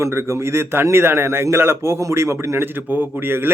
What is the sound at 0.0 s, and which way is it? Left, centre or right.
Speech, right.